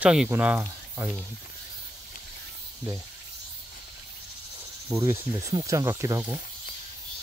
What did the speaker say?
장이구나. 아이고, 네, 모르겠습니다. 수목장 같기도 하고.